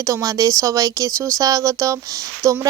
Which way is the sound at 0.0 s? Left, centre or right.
Right.